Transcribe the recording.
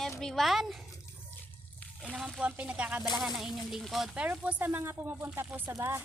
Everyone! Yan naman po ang pinagkakabalahan ng inyong lingkod. Pero po sa mga pumupunta po sa bahay,